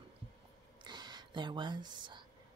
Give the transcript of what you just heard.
There was.